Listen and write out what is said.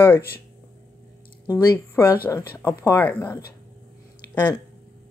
Church Lee Present apartment and.